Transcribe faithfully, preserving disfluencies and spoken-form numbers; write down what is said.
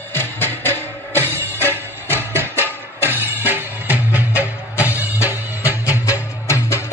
(no speech)